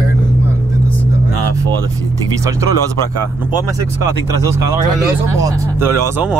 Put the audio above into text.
Mano, dentro da cidade. Não, é foda, filho. Tem que vir só de Trolhosa pra cá. Não pode mais ser com os caras, tem que trazer os caras lá. Trolhosa ou moto. Trolhosa ou moto.